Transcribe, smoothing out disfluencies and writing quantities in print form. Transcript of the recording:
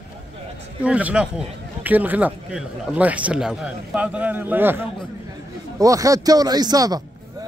كاين الغلا خويا، كاين الغلا، كاين الغلا. الله يحسن العون. واخا انت والعصابه.